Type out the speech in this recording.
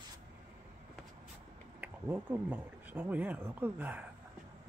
Locomotives. Oh yeah, look at that.